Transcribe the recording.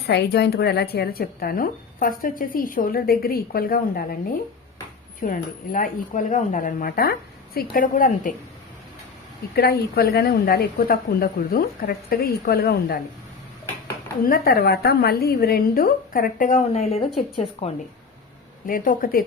Side joint కూడా ఎలా చేయాలో చెప్తాను. ఫస్ట్ వచ్చేసి ఈ షోల్డర్ దగ్గర ఈక్వల్గా ఉండాలండి. చూడండి, ఇలా ఈక్వల్గా ఉండాలన్నమాట. సో ఇక్కడ కూడా అంతే, ఇక్కడ ఈక్వల్గానే ఉండాలి, ఎక్కువ తక్కువ ఉండకూడదు, కరెక్ట్గా ఈక్వల్గా ఉండాలి. ఉన్న తర్వాత మళ్ళీ ఇవి రెండు కరెక్ట్గా ఉన్నాయో లేదో చెక్ చేసుకోండి, లేదా ఒకటి.